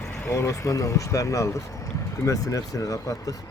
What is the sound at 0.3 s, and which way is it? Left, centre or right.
Speech, left.